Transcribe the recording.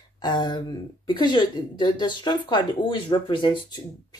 Because the Strength card always represents